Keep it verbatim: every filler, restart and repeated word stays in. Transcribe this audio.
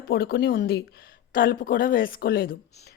పడుకుని ఉంది. తలుపు కూడా వేసుకోలేదు.